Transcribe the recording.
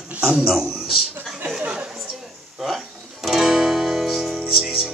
Unknowns. Right? It's easy.